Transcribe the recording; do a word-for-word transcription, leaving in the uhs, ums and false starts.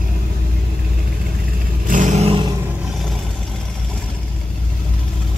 (no speech)